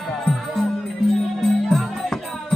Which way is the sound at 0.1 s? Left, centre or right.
Centre.